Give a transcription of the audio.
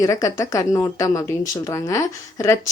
இரக்கத்தை கண்ணோட்டம் அப்படின்னு சொல்கிறாங்க.